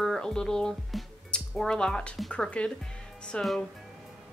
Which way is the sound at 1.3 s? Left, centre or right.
Centre.